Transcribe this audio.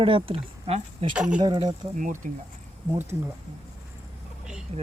Ready ಆತ್ರಿ? ಹಾಂ. ಎಷ್ಟು ದಿನದಾಗ ರೆಡಿ ಆಯ್ತು? 3 ತಿಂಗಳು. 3 ತಿಂಗಳು. ಇದು.